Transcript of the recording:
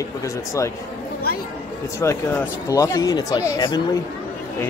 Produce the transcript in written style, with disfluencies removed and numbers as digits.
Because it's like fluffy and it's like heavenly.